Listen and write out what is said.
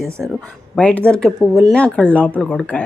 చేశారు. బయట దొరికే పువ్వుల్ని అక్కడ లోపల కూడా.